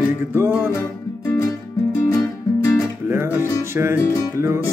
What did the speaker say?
Дона, пляжи, чайки, плес.